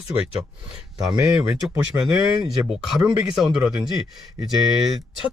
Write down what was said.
수가 있죠. 그다음에 왼쪽 보시면은 이제 뭐 가변배기 사운드라든지 이제 차